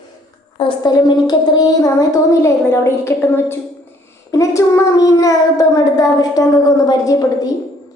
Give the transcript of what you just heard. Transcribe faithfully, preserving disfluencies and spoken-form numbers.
ആ സ്ഥലം എനിക്കത്രേ നന്നായി തോന്നിയില്ലായിരുന്നല്ലോ, അവിടെ ഇരിക്കട്ടെന്ന് വെച്ചു. പിന്നെ ചുമ്മാ മീനിനകത്തൊന്നെടുത്ത് ആ ഫിഷ് ടാങ്കൊക്കെ ഒന്ന് പരിചയപ്പെടുത്തി.